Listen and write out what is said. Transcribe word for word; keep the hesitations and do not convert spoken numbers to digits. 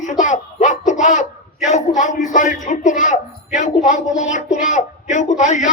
রক্তপাত, কেউ কোথাও মিসাইল ছুটত না, কেউ কোথাও বোমা মারত না, কেউ কোথাও।